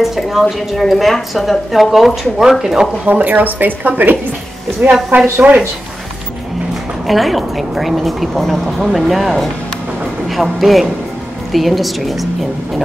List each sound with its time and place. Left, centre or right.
0.0 s a woman's voice: centre
3.1 s a woman's voice: right
7.1 s a woman's voice: centre